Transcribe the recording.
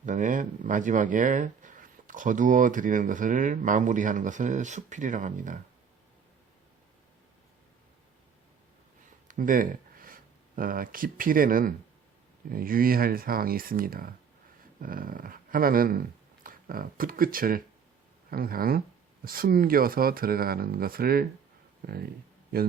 그 다음에 마지막에 거두어 드리는 것을 마무리하는 것을 수필이라고 합니다. 근데 기필에는 유의할 사항이 있습니다. 하나는 붓끝을 항상 숨겨서 들어가는 것을